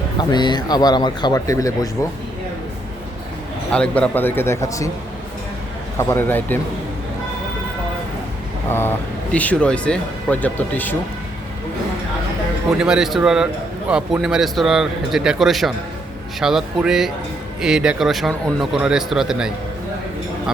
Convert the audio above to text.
আমি আবার আমার খাবার টেবিলে বসবো। আরেকবার আপনাদেরকে দেখাচ্ছি খাবারের আইটেম। টিস্যু রয়েছে, পর্যাপ্ত টিস্যু। পূর্ণিমা রেস্তোরাঁর যে ডেকোরেশন, শাহজাদপুরে এই ডেকোরেশন অন্য কোনো রেস্তোরাঁতে নাই।